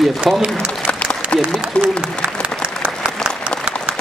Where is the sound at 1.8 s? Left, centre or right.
Left.